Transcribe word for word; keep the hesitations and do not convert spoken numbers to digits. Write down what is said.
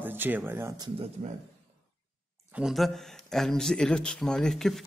C variantında deməli. Onda əlimizi elə tutmalıyıq ki,